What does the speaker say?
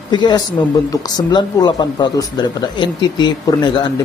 PKS membentuk 98% daripada entiti perniagaan di